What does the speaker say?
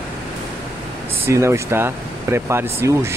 Se não está, prepare-se urgentemente.